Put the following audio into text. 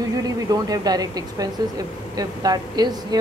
Usually we don't have direct expenses. If that is here.